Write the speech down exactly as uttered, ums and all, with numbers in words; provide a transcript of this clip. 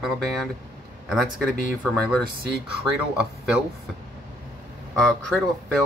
Metal band, and that's going to be for my letter C, Cradle of Filth. Uh, Cradle of Filth.